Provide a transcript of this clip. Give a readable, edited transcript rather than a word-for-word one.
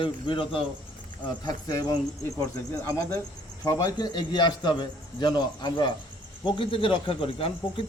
বিরত থাকছে এবং ই করছে। কিন্তু আমাদের সবাইকে এগিয়ে আসতে হবে যেন আমরা প্রকৃতিকে রক্ষা করি, কারণ প্রকৃতি।